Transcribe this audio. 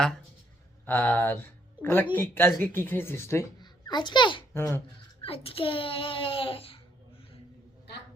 আর কালা কি আজকে কি খেয়েছিস তুই? আজকে? হুম। আজকে।